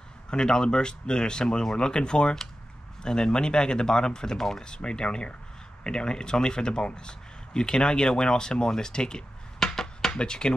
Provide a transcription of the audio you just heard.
$100 burst, those are symbols we're looking for. And then money bag at the bottom for the bonus, right down here. Right down here, it's only for the bonus. You cannot get a win all symbol on this ticket, but you can.